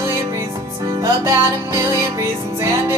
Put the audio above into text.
Reasons, about a million reasons, and.